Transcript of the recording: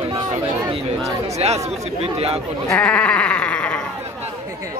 Siyazi ukuthi ibhidi yakho.